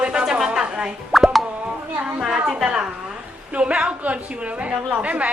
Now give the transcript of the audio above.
ก็จะมาตัดอะไร มาจินตลา หนูไม่เอาเกินคิวนะแม่ ลอง ได้ไหม